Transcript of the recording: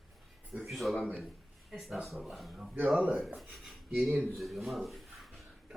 Öküz olan benim. Estağfurullah. Ya vallahi öyle. Yeni yeni düzeliyorum abi.